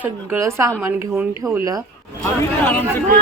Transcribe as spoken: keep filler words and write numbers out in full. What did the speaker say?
सगळं सामान घेऊन ठेवलं.